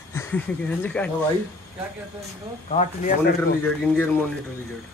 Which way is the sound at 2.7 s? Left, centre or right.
Centre.